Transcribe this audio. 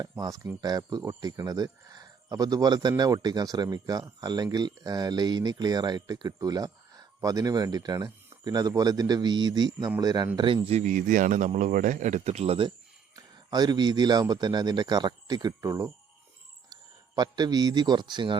Masking tap ഒട്ടിക്കണത്. അപ്പോൾ ഇതുപോലെ തന്നെ ഒട്ടിക്കാൻ ശ്രമിക്കുക, അല്ലെങ്കിൽ ലൈന് ക്ലിയർ ആയിട്ട് കിട്ടൂല. അപ്പോൾ അതിന് വേണ്ടിയിട്ടാണ്. പിന്നെ അതുപോലെ ഇതിന്റെ വീതി നമ്മൾ 2.5 ഇഞ്ച് വീതിയാണ് നമ്മളിവിടെ എടുത്തിട്ടുള്ളത്. ആ ഒരു വീതിയിലാകുമ്പോൾ തന്നെ അതിന്റെ കറക്റ്റ് കിട്ടുള്ളൂ. പറ്റ വീതി കുറച്ചിങ്ങാണ്ട്.